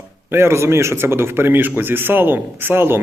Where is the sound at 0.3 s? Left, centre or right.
Right.